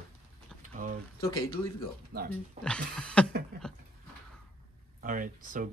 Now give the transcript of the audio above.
Oh, It's okay, leave it go. All right. All right, so.